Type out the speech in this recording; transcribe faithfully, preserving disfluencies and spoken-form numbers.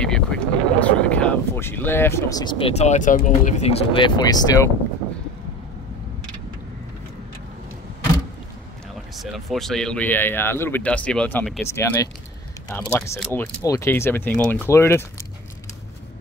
Give you a quick little walk through the car before she left. Obviously spare tyre, tow ball, everything's all there for you still. Now, like I said, unfortunately it'll be a, a little bit dusty by the time it gets down there. Uh, but like I said, all the, all the keys, everything all included.